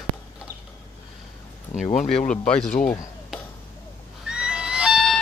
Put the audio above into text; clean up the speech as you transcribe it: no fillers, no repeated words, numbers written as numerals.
And you won't be able to bite at all.